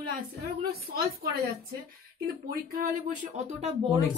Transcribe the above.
আসছে, ধরো ওগুলো সলভ করা যাচ্ছে, কিন্তু পরীক্ষার হলে বসে অতটা বড়।